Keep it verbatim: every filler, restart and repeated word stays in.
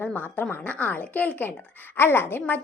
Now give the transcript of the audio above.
മാത്രമാണ് ആൾ കേൾക്കേണ്ടത്. അല്ലാതെ.